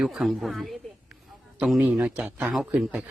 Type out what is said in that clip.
อยู่ข้างบน ตรงนี้เนาะจ้ะ ถ้าเฮาขึ้นไป